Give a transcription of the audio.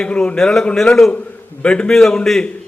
నెలలకు నెలలు బెడ్ మీద ఉండి.